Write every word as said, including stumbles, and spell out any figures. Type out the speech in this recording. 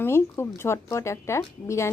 আমি খুব ঝটপট একটা বিরিয়ানি।